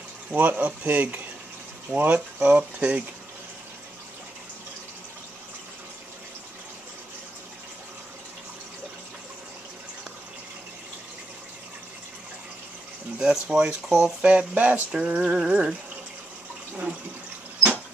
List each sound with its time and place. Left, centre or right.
0.3 s speech: right
13.2 s speech: centre
14.2 s speech: right